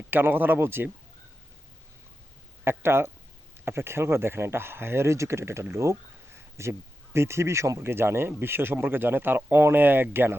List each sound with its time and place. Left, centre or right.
0.1 s speech: right
2.6 s speech: right